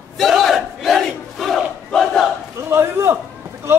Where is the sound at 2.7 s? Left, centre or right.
Right.